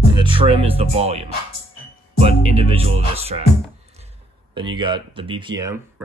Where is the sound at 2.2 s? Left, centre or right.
Centre.